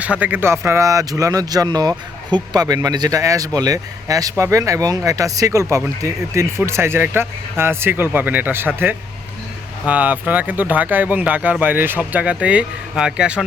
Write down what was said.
সাথে কিন্তু আপনারা ঝুলানোর জন্য হুক পাবেন, মানে যেটা অ্যাশ বলে, অ্যাশ পাবেন এবং একটা সিকল পাবেন, 3 ফুট সাইজের একটা সিকল পাবেন এটার সাথে। আপনারা কিন্তু ঢাকা এবং ঢাকার বাইরে সব জায়গাতেই ক্যাশ অন।